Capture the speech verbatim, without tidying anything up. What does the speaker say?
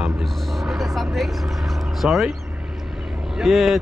Um, his... Something? Sorry? Yeah.